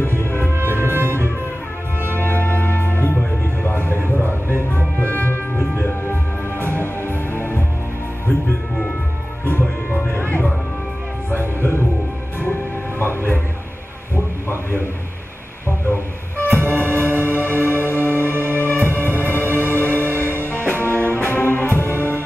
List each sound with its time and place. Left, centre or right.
0.2 s music: left
0.7 s music: right
2.1 s music: left
11.2 s music: left
13.0 s music: left
14.1 s heart sounds: left
15.9 s music: left